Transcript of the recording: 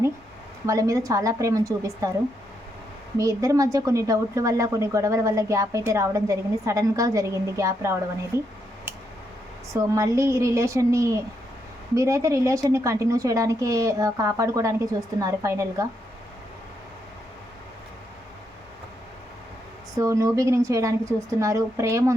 వాళ్ళ మీద చాలా ప్రేమను చూపిస్తారు. మీ ఇద్దరి మధ్య కొన్ని డౌట్ల వల్ల, కొన్ని గొడవల వల్ల గ్యాప్ అయితే రావడం జరిగింది. సడన్గా జరిగింది గ్యాప్ రావడం అనేది. సో మళ్ళీ రిలేషన్ని మీరైతే రిలేషన్ని కంటిన్యూ చేయడానికే, కాపాడుకోవడానికే చూస్తున్నారు ఫైనల్గా. So new beginning చేయడానికి చూస్తున్నారు. ప్రేమ.